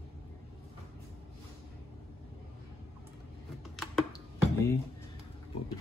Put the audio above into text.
Y